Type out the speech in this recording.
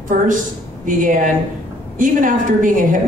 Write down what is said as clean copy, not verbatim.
First began, even after being a hit.